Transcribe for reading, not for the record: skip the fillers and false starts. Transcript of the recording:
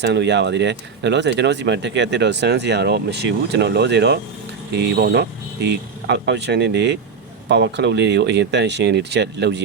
စမ်းလို့ရပါသေးတယ်လောလောဆယ်ကျွန်တော်ဆီမှာတကက်တစ်တော့စမ်းစရာတော့မရှိဘူး။ကျွန်တော်လောဆယ်တော့ဒီပေါ့နော်ဒီအောက်ခြမ်းလေးတွေ power ခလုတ်လေးတွေကိုအရင်သန့်ရှင်းလေးတစ်ချက်လုပ်ကြည့်။